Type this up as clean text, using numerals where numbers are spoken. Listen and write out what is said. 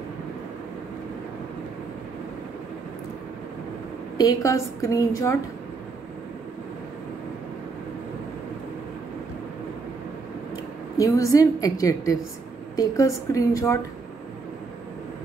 Take a screenshot. Using adjectives. Take a screenshot.